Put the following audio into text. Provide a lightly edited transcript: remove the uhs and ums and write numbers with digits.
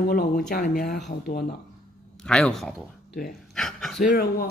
我老公家里面还好多呢。还有好多。对，所以说我。